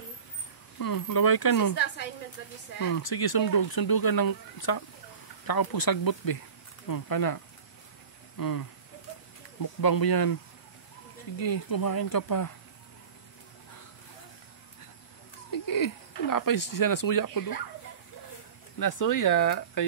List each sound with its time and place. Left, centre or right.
0.7 s speech: left
2.8 s speech: left
8.4 s speech: left
11.3 s speech: left
15.5 s wheeze: left
16.3 s speech: left
18.8 s speech: left